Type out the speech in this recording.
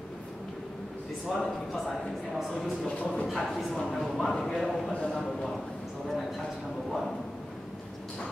This one, because I can also use your phone to touch this one, number one, it will open the number one. So when I touch number one,